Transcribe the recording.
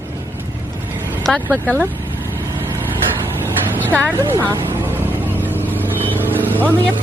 Bak bakalım. Çıkardın mı? Onu.